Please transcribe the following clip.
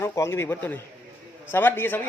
เฮากองอยู่พี่เบิดตัวนี้ สวัสดีสวี